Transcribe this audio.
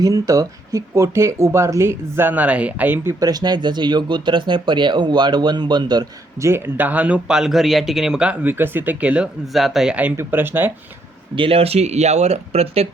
भिंत ही कोठे उभारली जाणार आहे? IMP प्रश्न आहे, ज्याचे योग्य उत्तर असणार आहे पर्याय अ, वाढवण बंदर, जे डहाणू पालघर या ठिकाणी बघा विकसित केलं जात आहे. IMP प्रश्न आहे. गेल्या वर्षी यावर प्रत्येक.